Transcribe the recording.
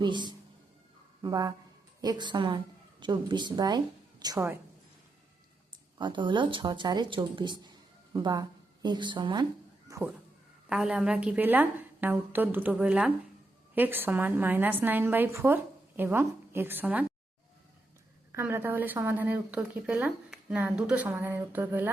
20 বা এক্স সমান 24/6। কত হলো? 6 4-এ 24 বা এক্স সমান 4। তাহলে আমরা কি পেলাম না, উত্তর দুটো পেলাম, এক্স সমান -9/4 এবং এক্স সমান। আমরা তাহলে সমাধানের উত্তর কি পেলাম না, দুটো সমাধানের উত্তর পেলাম।